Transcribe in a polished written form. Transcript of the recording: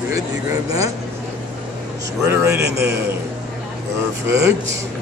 Good, you grab that. Squirt it right in there. Perfect.